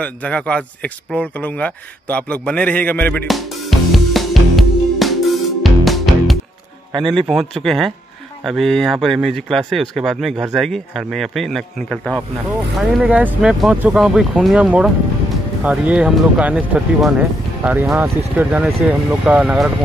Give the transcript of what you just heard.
जगह को आज एक्सप्लोर करूँगा, तो आप लोग बने रहिएगा मेरे वीडियो। फाइनली पहुंच चुके हैं। अभी यहाँ पर म्यूजिक क्लास है, उसके बाद में घर जाएगी और मैं अपनी निकलता हूँ अपना। तो फाइनली गाइस मैं पहुँच चुका हूँ अभी खूनिया मोड़, और ये हम लोग का NH 31 है। और यहाँ से स्ट्रेट जाने से हम लोग का नागराट।